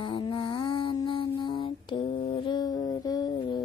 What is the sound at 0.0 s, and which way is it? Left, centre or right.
Mantra, centre.